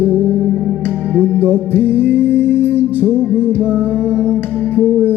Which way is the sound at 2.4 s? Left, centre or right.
Left.